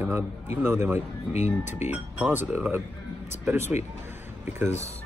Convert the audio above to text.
And even though they might mean to be positive, it's bittersweet because